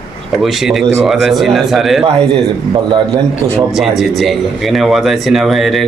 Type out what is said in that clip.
অবশ্যই দেখতে পাবো অজয় সিনহা স্যারের বাইরের ব্লাড লাইন তো সব। জি জি জি, এখানে অজয় সিনহা ভাইয়ের।